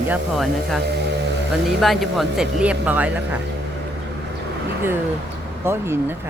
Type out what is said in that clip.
ย่าพรนะคะ ตอนนี้บ้านย่าพรเสร็จเรียบร้อยแล้วค่ะ นี่คือโต๊ะหินนะคะ